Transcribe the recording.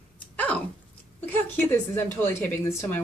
Oh, look how cute this is. I'm totally taping this to my